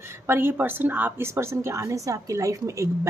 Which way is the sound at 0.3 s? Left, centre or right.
Right.